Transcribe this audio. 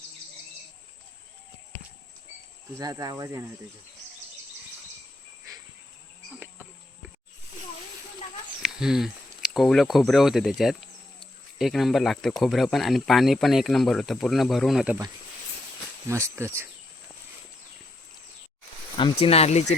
तुझा आता आवाज येणार त्याच्यात. कोवलं खोबरं होतं त्याच्यात, एक नंबर लागतं खोबरं पण आणि पाणी पण एक नंबर होतं, पूर्ण भरून होतं पण मस्तच. आमची नारलीची.